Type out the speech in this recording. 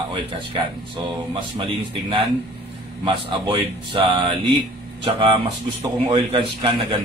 Oil catch can. So, mas malinis tingnan, mas avoid sa leak, tsaka mas gusto kong oil catch can na ganito.